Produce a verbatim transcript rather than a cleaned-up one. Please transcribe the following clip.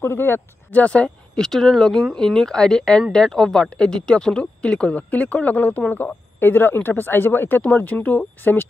কৰি গৈ ইয়াত যে আছে student login unique I D and date of birth, এই দ্বিতীয় অপশ্যনটো ক্লিক কৰিবা। ক্লিক কৰাৰ লগে লগে তোমালোকৰ এইদৰে ইণ্টাৰফেচ আহি যাব। এতিয়া তোমাৰ যোনটো ছেমিষ্টাৰ।